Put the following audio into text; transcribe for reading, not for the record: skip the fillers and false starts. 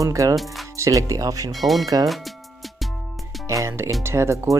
Phone call, select the option phone call and enter the code.